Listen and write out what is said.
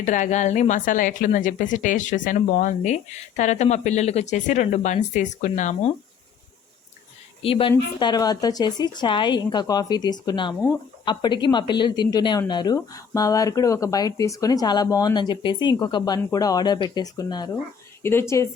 రాగాలని మసాలా ఎట్లుందని చెప్పేసి టేస్ట్ చూశాను, బాగుంది. తర్వాత మా పిల్లలకి వచ్చేసి 2 బన్స్ తీసుకున్నాము. ఈ బన్స్ తర్వాత వచ్చేసి చాయ్ ఇంకా కాఫీ తీసుకున్నాము. అప్పటికి మా పిల్లలు తింటూనే ఉన్నారు. మా వారు కూడా ఒక బైట్ తీసుకొని చాలా బాగుందని చెప్పేసి ఇంకొక బన్ కూడా ఆర్డర్ పెట్టేసుకున్నారు. ఇది వచ్చేసి.